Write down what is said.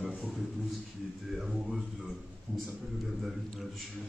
Ma propre épouse qui était amoureuse de, comment il s'appelle le gars de David de la Duchesne?